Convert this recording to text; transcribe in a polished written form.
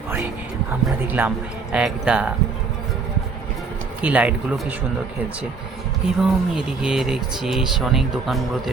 পরে আমরা দেখলাম একদা কি লাইটগুলো কি সুন্দর খেলছে। এবং এদিকে দেখছি অনেক দোকানগুলোতে।